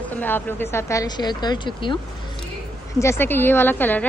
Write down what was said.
तो मैं आप लोगों के साथ पहले शेयर कर चुकी हूँ। जैसे कि ये वाला कलर है।